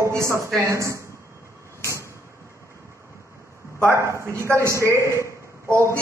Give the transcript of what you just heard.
Of the substance, but physical state of the